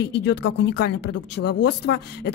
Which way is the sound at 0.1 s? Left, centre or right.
Left.